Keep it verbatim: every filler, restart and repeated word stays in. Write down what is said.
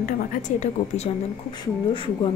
মাখাচ্ছি এটা গোপীচন্দন, খুব সুন্দর সুগন্ধ।